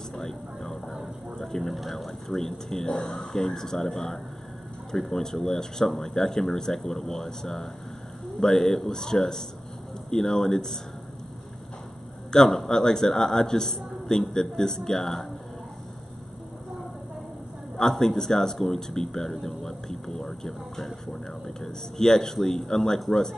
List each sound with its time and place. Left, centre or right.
0.3 s vehicle: centre
0.8 s vehicle: centre
1.5 s speech: centre
2.2 s a man's voice: centre
12.4 s a man's voice: centre
17.7 s a man's voice: centre
21.5 s a man's voice: centre